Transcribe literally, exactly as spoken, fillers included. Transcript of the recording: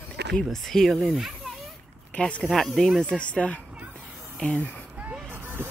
He was healing and casting out demons and stuff. And the